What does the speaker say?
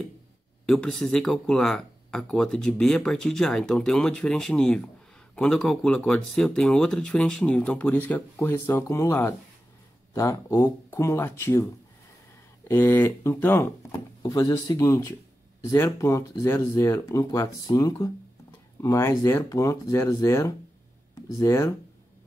Eu precisei calcular a cota de B a partir de A, então tem uma diferença de nível. Quando eu calculo a cota de C, eu tenho outra diferença de nível. Então, por isso que a correção é acumulada, tá? Ou cumulativa. Então, vou fazer o seguinte: 0.00145 mais 0.000.